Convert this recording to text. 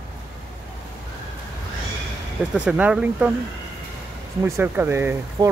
Este es en Arlington, es muy cerca de Fort.